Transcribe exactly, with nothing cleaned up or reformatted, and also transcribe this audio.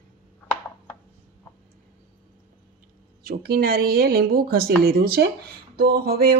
જો કિનારીએ લીંબુ ઘસી લીધું છે. તો હવે.